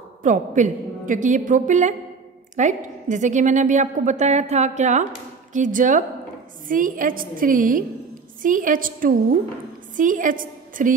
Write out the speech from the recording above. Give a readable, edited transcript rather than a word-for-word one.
Propyl, क्योंकि ये propyl है, राइट। जैसे कि मैंने अभी आपको बताया था क्या कि जब CH3 CH2 CH3।